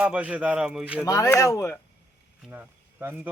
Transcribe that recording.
પછી તારા વિશે તો. મારે આવું હે. ના, તન તો.